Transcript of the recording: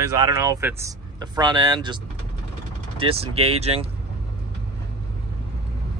I don't know if it's the front end just disengaging.